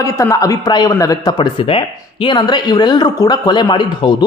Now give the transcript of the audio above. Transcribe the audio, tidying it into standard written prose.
ತನ್ನ ಅಭಿಪ್ರಾಯವನ್ನ ವ್ಯಕ್ತಪಡಿಸಿದೆ. ಏನಂದ್ರೆ ಇವರೆಲ್ಲರೂ ಕೂಡ ಕೊಲೆ ಮಾಡಿದ್ದು ಹೌದು.